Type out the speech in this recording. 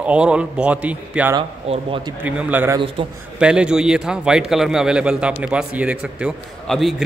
Overall बहुत ही प्यारा और बहुत ही प्रीमियम लग रहा है दोस्तों। पहले जो ये था वाइट कलर में अवेलेबल था अपने पास, ये देख सकते हो। अभी।